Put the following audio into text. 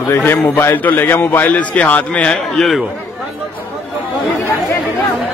देखिए मोबाइल तो ले गया, मोबाइल इसके हाथ में है, ये देखो।